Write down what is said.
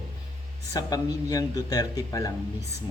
Sa pamilyang Duterte pa lang mismo.